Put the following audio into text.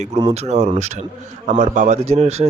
গুরুমন্ত্র নেওয়ার অনুষ্ঠান। আমার বাবাদের জেনারেশনে।